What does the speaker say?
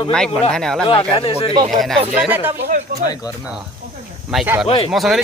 Mic भन्ठाने होला, mic आज बोकेर हिँडेको छैन हामीले होइन। माइक घरमा। मसँग।